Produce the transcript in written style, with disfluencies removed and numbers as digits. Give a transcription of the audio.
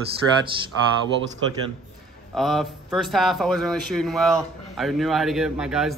The stretch, what was clicking? First half, I wasn't really shooting well. I knew I had to get my guys.